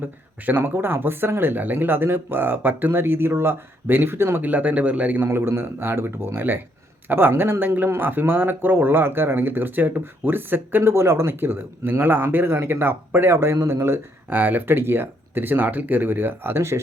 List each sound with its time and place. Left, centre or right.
0.4 s speech: right
4.4 s speech: right
13.3 s a man's voice: right
14.3 s speech: right